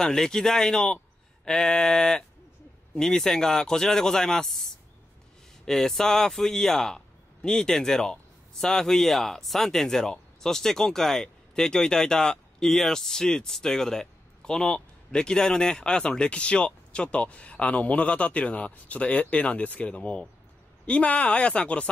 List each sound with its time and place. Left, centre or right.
0.0 s speech: centre
5.7 s speech: centre